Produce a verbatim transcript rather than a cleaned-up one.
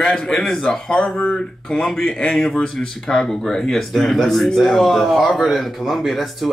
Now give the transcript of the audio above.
Graduate and is a Harvard, Columbia, and University of Chicago grad. He has three Damn, that's degrees. Damn, the Harvard and Columbia. That's two.